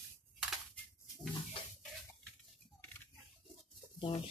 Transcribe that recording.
Дальше.